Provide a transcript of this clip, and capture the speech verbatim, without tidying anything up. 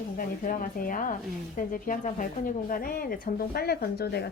공간이 들어가세요. 음. 그래서 이제 비약장 발코니 공간에 이제 전동 빨래 건조대가.